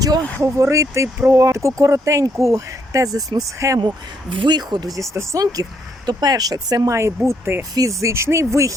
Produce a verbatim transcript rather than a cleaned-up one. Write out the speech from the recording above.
Якщо говорити про таку коротеньку тезисну схему виходу зі стосунків, то перше, це має бути фізичний вихід.